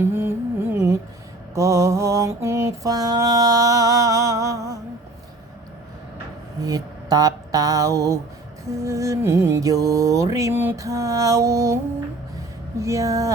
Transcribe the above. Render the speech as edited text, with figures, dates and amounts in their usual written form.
กองฟาง เห็ดตับเต่าขึ้นอยู่ริมเขา ย